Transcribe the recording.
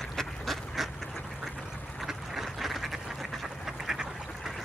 (no speech)